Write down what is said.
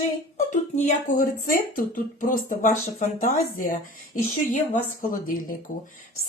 Ну, тут ніякого рецепту, тут просто ваша фантазія і що є у вас в холодильнику.